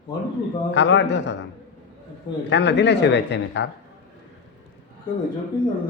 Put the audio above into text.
वाटत होता. काल वाढदिवस होता ना. त्यांना दिल्या शुभेच्छा मी काल. कधी चुकी झालं.